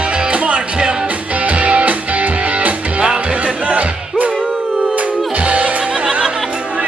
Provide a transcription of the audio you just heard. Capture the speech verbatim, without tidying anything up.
Come on, Kim. I'm in love.